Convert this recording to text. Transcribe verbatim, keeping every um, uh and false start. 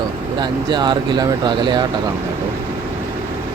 ഒരു അഞ്ച് ആറ് കിലോമീറ്റർ അകലെയായിട്ടാണ് കാണുന്നത് കേട്ടോ.